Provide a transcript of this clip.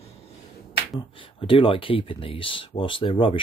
I do like keeping these whilst they're rubbish.